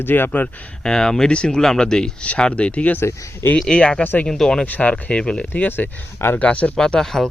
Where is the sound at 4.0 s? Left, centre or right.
Left.